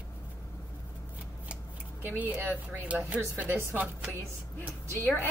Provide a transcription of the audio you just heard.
Give me 3 letters for this one, please. G or